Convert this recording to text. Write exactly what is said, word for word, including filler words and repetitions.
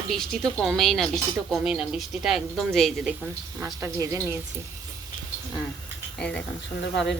বৃষ্টি তো কমেই না, বৃষ্টি তো কমেই না, বৃষ্টিটা একদম যে এই যে দেখুন মাছটা ভেজে নিয়েছি। হুম, এই দেখুন সুন্দরভাবে।